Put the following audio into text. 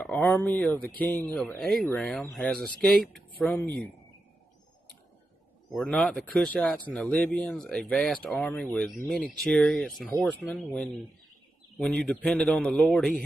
Army of the king of Aram has escaped from you. Were not the Cushites and the Libyans a vast army with many chariots and horsemen? When you depended on the Lord, he